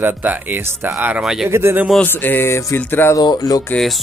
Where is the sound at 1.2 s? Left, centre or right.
Centre.